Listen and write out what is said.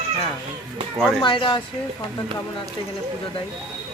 হ্যাঁ, করে। সব মায়েরা আসে সন্তান কামনার্থে এখানে পুজো দেয়।